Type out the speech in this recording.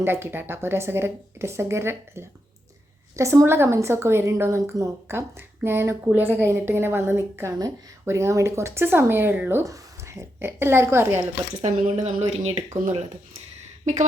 ആക്കിയിട്ടാട്ടോ. അപ്പോൾ രസമുള്ള കമൻസൊക്കെ വരുന്നുണ്ടോ എന്ന് നമുക്ക് നോക്കാം. ഞാൻ കുളിയൊക്കെ കഴിഞ്ഞിട്ട് ഇങ്ങനെ വന്ന് നിൽക്കുകയാണ്. ഒരുങ്ങാൻ വേണ്ടി കുറച്ച് സമയമേ ഉള്ളൂ. എല്ലാവർക്കും അറിയാമല്ലോ കുറച്ച് സമയം കൊണ്ട് നമ്മൾ ഒരുങ്ങിയെടുക്കും എന്നുള്ളത്. മിക്ക.